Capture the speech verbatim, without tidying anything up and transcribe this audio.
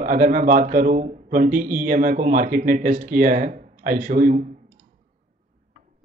अगर मैं बात करूँ twenty E M A को मार्केट ने टेस्ट किया है, I show you.